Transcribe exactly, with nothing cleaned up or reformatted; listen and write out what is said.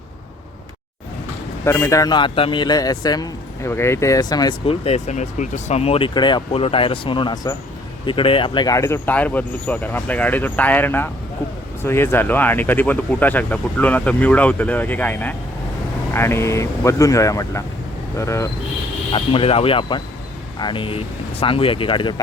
तर मित्रांनो, आता मी इले एस एम, हे बघा, इथे S M high school, त्या एस एम हायस्कूलच्या समोर इकडे अपोलो टायर्स म्हणून असं, तिकडे आपल्या गाडीचो टायर बदलूचो, कारण आपल्या गाडीचो टायर ना खूप असं हे झालो आणि कधी पण तो फुटा शकता. फुटलो ना तर मिवडा होतलो, बाकी काय नाही, आणि बदलून घेऊया म्हटलं. तर आतमध्ये जाऊया आपण आणि सांगूया की गाडीचो.